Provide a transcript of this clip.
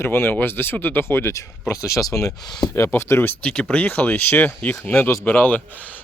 Вони ось до сюди доходять. Просто зараз вони, я повторюсь, тільки приїхали і ще їх не дозбирали.